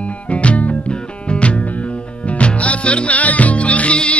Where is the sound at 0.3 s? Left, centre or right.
Left.